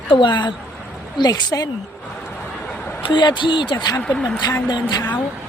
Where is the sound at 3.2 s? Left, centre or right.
Left.